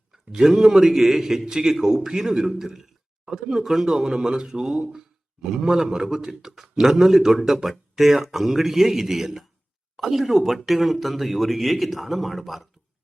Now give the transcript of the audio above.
ಜಂಗಮರಿಗೆ ಹೆಚ್ಚಿಗೆ ಕೌಪೀನವಿರುತ್ತಿರಲಿಲ್ಲ. ಅದನ್ನು ಕಂಡು ಅವನ ಮನಸ್ಸು ಮಮ್ಮಲ ಮರುಗುತ್ತಿತ್ತು. ನನ್ನಲ್ಲಿ ದೊಡ್ಡ ಬಟ್ಟೆಯ ಅಂಗಡಿಯೇ ಇದೆಯಲ್ಲ, ಅಲ್ಲಿರುವ ಬಟ್ಟೆಗಳನ್ನು ತಂದು ಇವರಿಗೇಕೆ ದಾನ ಮಾಡಬಾರದು?